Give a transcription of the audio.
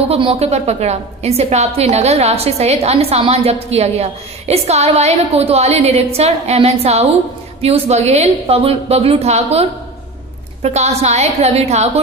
को मौके पर पकड़ा। इनसे प्राप्त हुई नगद राशि सहित अन्य सामान जब्त किया गया। इस कार्रवाई में कोतवाली निरीक्षक MN Sahu, Piyush Baghel, Bablu Thakur, Prakash Nayak, Ravi Thakur,